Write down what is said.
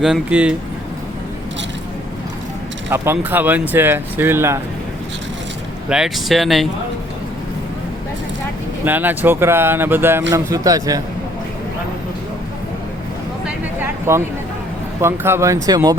ગંદકી, આ પંખા બંધ છે સિવિલના, લાઇટ્સ છે નહીં. નાના છોકરા અને બધા એમનેમ સૂતા છે. પંખા બંધ છે, મોબાઈલ.